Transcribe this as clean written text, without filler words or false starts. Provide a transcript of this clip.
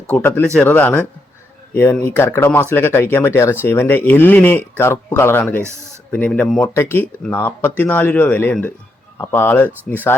കൂട്ടത്തിൽ ചെറുതാണ് ഇവൻ. ഈ കർക്കിടക മാസത്തിലൊക്കെ കഴിക്കാൻ പറ്റിയ ഇറച്ചി. ഇവന്റെ എല്ലിന് കറുപ്പ് കളറാണ് ഗൈസ്. പിന്നെ ഇവന്റെ മുട്ടയ്ക്ക് 44 രൂപ വിലയുണ്ട്. അപ്പോൾ ആള് നിസാര.